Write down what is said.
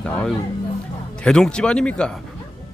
아유, 대동집 아닙니까?